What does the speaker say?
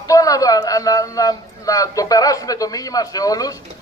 Αυτό να το περάσουμε το μήνυμα σε όλους.